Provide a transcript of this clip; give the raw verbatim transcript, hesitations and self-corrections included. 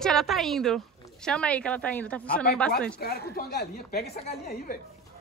Ela tá indo. Chama aí que ela tá indo, tá funcionando bastante. Rapaz, Quatro caras contra uma galinha. Pega essa galinha aí, velho.